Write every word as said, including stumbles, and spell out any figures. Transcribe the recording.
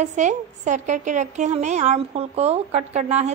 से सेट करके रखे हमें आर्म होल को कट करना है।